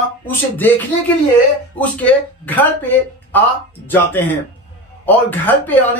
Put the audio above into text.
उसे देखने के लिए उसके घर पे आ जाते हैं और घर पे आने।